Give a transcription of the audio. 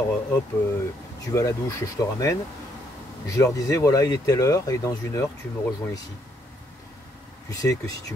Hop, tu vas à la douche, je te ramène. Je leur disais, voilà, il est telle heure et dans une heure, tu me rejoins ici. Tu sais que si tu